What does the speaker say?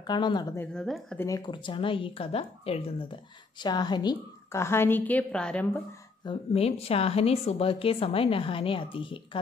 ാണോ നടന്നിരുന്നത് അതിനെക്കുറിച്ചാണ് ഈ കഥ എഴുതുന്നത്. ഷാഹനി കഹാനി കെ പ്രാരംഭ മേം ഷാഹനി സുബഹ് കെ സമയ നഹാനെ ആത്തി ഹെ.